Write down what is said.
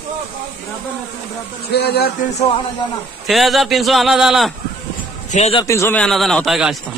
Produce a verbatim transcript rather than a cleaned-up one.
छह हजार तीन सौ आना जाना। छह हजार तीन सौ आना जाना, छह हजार तीन सौ में आना जाना होता है गाइस।